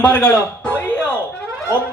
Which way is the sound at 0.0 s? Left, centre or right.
Left.